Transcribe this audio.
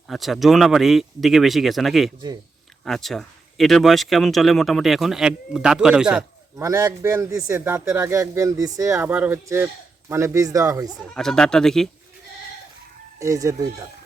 আচ্ছা, যমুনাপাড়ি দিকে বেশি গেছে নাকি? জি। আচ্ছা, এটার বয়স কেমন চলে মোটামুটি এখন? এক দাঁত কটা হয়েছে? দুই দাঁত, মানে এক বেন দিছে, দাঁতের আগে এক বেন দিছে, আবার হচ্ছে মানে বীজ দেওয়া হয়েছে। আচ্ছা, দাঁতটা দেখি। এই যে দুই দাঁত।